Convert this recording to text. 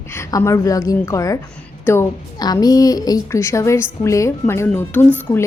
আমার ব্লগিং করার। তো আমি এই কৃষাভের স্কুলে, মানে নতুন স্কুলে।